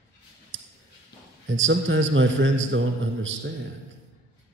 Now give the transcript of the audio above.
And sometimes my friends don't understand.